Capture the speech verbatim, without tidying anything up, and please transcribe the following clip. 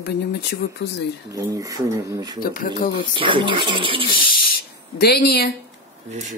Бы не мочевой пузырь. Да ничего не мочевой То проколоться можно. Дэнни!